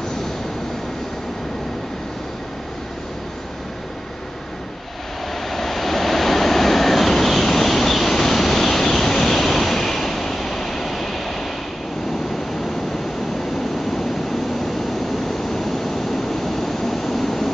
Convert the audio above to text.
(no speech)